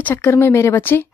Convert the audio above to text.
चक्कर में मेरे बच्चे।